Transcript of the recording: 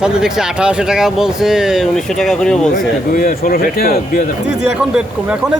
এখন তো দেখছি 1800 টাকা বলছে, 1900 টাকা করেও বলছে। 1600 টাকা, 2000। জি জি, এখন রেট কম এখন।